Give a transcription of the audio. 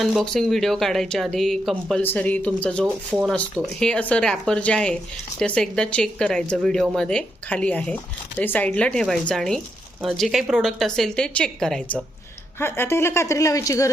Unboxing video काढायच्या आधी compulsory तुमचा जो फोन असतो, हे असं रॅपर जे आहे ते असं एकदा चेक करायचं. व्हिडिओमध्ये खाली आहे ते साईडला ठेवायचं आणि जे काही प्रोडक्ट असेल ते चेक करायचं. हां, आता ह्याला कात्री लावायची गरज.